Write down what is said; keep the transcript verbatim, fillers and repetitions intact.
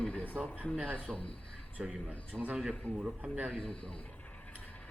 돼서 판매할 수 없는, 저기 뭐 정상 제품으로 판매하기 좀 그런 거.